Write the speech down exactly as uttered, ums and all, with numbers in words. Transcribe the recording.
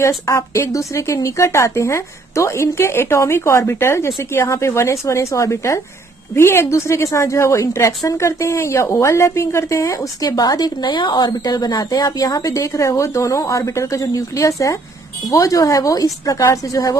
आप एक दूसरे के निकट आते हैं तो इनके एटॉमिक ऑर्बिटल, जैसे कि यहाँ पे one s one s orbital भी एक दूसरे के साथ जो है वो इंटरेक्शन करते हैं या ओवरलैपिंग करते हैं, उसके बाद एक नया ऑर्बिटल बनाते हैं। आप यहाँ पे देख रहे हो दोनों ऑर्बिटल का जो न्यूक्लियस है वो जो है वो इस प्रकार से जो है वो।